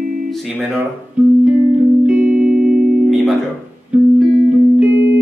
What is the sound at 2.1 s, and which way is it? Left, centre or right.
Music, centre.